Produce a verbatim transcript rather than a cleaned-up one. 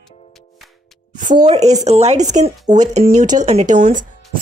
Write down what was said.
Four is light skin with neutral undertones.